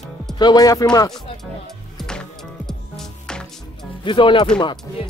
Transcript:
So when you have to mark? This one you have to mark? Yes.